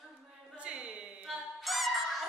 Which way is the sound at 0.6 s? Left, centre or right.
Centre.